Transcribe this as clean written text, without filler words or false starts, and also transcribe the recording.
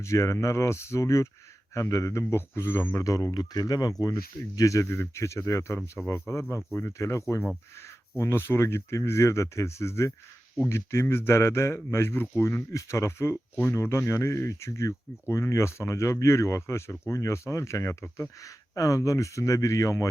Ciğerinden rahatsız oluyor. Hem de dedim bak kuzu da mırdar oldu telde. Ben koyunu gece dedim keçede yatarım sabaha kadar. Ben koyunu tele koymam. Ondan sonra gittiğimiz yer de telsizdi. O gittiğimiz derede mecbur koyunun üst tarafı koyun oradan yani çünkü koyunun yaslanacağı bir yer yok arkadaşlar. Koyun yaslanırken yatakta en azından üstünde bir yamaç.